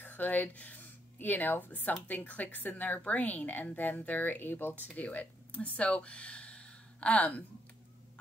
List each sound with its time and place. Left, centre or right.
0.0 s speech: left
4.9 s speech: left